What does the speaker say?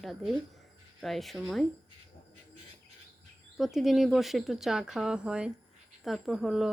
দিই প্রায় সময়। প্রতিদিনই বসে একটু চা খাওয়া হয়। তারপর হলো।